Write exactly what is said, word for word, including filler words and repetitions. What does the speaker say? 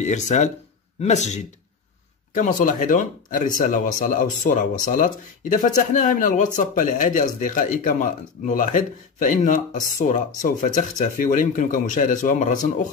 بإرسال مسجد. كما تلاحظون الرسالة وصل أو الصورة وصلت. إذا فتحناها من الواتساب العادي أصدقائي كما نلاحظ فإن الصورة سوف تختفي ولا يمكنك مشاهدتها مرة أخرى.